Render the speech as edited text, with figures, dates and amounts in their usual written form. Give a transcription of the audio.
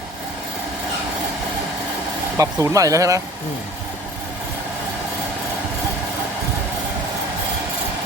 ปรับศูนย์ใหม่เลยใช่ไหม อืม